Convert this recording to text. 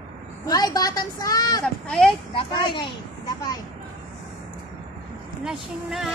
Ay, bottoms up! Ay, Dapay, dapay. Lasing na.